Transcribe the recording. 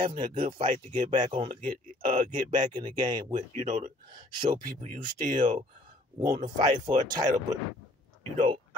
Definitely a good fight to get back on, get back in the game with, you know, to show people you still want to fight for a title. But, you know,